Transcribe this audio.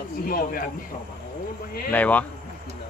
ได้บ่